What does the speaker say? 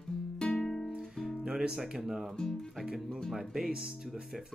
Notice I can move my bass to the fifth.